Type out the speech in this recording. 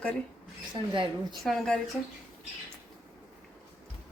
કરી. શણગાર્યું. શણગારી છે.